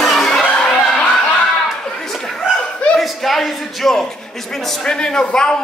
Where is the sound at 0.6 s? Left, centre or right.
Centre.